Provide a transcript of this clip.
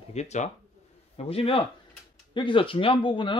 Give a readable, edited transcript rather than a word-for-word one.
되겠죠. 보시면 여기서 중요한 부분은